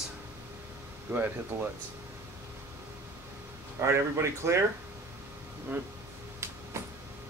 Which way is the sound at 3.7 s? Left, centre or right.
Right.